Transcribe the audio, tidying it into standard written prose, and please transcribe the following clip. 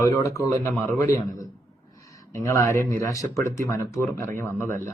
അവരോടൊക്കെ ഉള്ള എന്റെ മറുപടിയാണിത്. നിങ്ങൾ ആരെയും നിരാശപ്പെടുത്തി മനഃപൂർവ്വം ഇറങ്ങി വന്നതല്ല.